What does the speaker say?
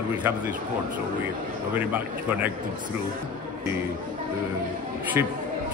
We have this port, so we are very much connected through the ship.